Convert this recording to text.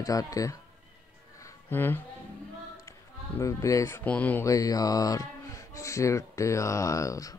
जाते हैं। Blaze spawn हो गई यार, शिट यार।